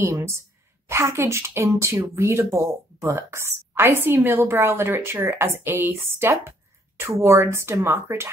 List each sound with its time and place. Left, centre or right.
0.0 s speech: right